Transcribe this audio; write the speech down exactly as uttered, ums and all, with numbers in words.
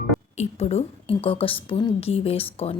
ఇప్పుడు ఇంకొక స్పూన్ గీ వేసుకొని.